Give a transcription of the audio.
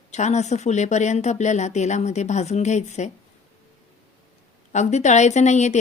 छान असं फुलेपर्यंत आपल्याला तेलामध्ये भाजून घ्यायचं आहे. अगदी तळायचं नाही आहे.